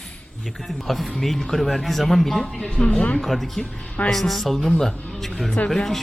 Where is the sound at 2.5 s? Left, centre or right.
Centre.